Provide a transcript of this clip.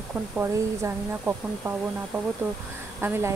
পরেই জানি না কখন পাবো না পাবো, তো আমি লাইন।